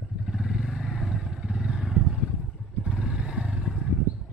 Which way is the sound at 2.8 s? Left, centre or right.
Right.